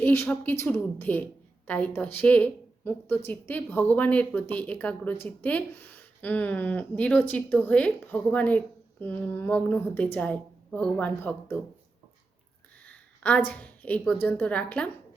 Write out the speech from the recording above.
এই সব কিছুর ঊর্ধ্বে। তাই তো সে মুক্ত চিত্তে ভগবানের প্রতি একাগ্র চিত্তে দৃঢ়চিত্ত হয়ে ভগবানের মগ্ন হতে চায় ভগবান ভক্ত। আজ এই পর্যন্ত রাখলাম।